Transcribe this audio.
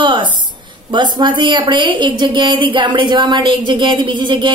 બસમાંથી આપણે એક જગ્યાએથી ગામડે જવા માટે, એક જગ્યાએથી બીજી જગ્યાએ.